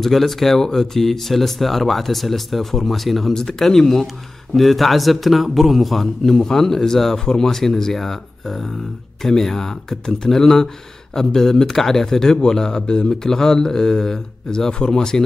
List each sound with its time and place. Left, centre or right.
0.0 s a man's voice: centre